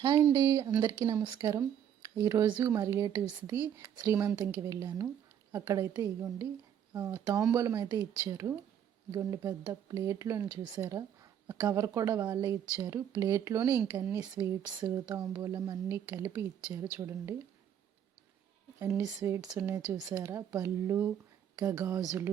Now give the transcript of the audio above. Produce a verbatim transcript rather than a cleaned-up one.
Hi అండి, అందరికీ నమస్కారం. ఈరోజు మా రిలేటివ్స్ది శ్రీమంతంకి వెళ్ళాను. అక్కడైతే ఇగోండి తాంబూలం అయితే ఇచ్చారు. ఇగోండి పెద్ద ప్లేట్లోని చూసారా, కవర్ కూడా వాళ్ళే ఇచ్చారు. ప్లేట్లోనే ఇంక అన్ని స్వీట్స్, తాంబూలం అన్నీ కలిపి ఇచ్చారు. చూడండి అన్ని స్వీట్స్ ఉన్నాయి చూసారా, పళ్ళు, ఇంకా గాజులు.